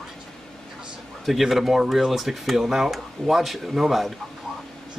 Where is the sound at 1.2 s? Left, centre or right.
Centre.